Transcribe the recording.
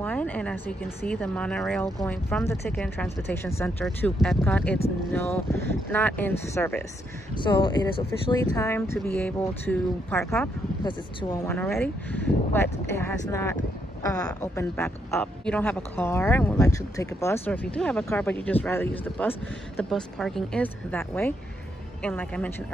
And as you can see, the monorail going from the Ticket and Transportation Center to Epcot, it's not in service. So it is officially time to be able to park hop because it's 2:01 already, but it has not opened back up. You don't have a car and would like to take a bus, or if you do have a car but you just rather use the bus, the bus parking is that way. And like I mentioned